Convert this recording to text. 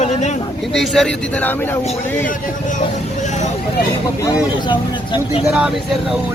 Hindi sir, yung tinda namin nahuli. Yung tinda namin sir nahuli.